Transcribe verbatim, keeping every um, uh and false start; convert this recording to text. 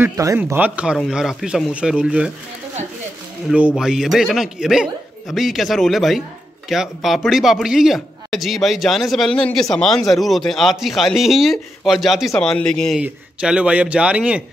Time बाद खा रहा हूँ यार आप ही समोसा रोल जो है। लो भाई, अबे इतना, अबे अबे ये कैसा रोल है भाई, क्या पापड़ी पापड़ी है क्या? जी भाई जाने से पहले ना इनके सामान ज़रूर होते हैं, आती खाली ही है और जाती सामान ले गए हैं ये। चलो भाई अब जा रही हैं।